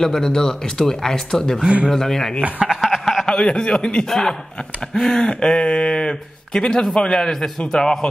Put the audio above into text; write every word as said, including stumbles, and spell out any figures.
Lo peor de todo, estuve a esto de hacérmelo también aquí. Hubiera sido buenísimo. Eh, ¿Qué piensan sus familiares de su trabajo?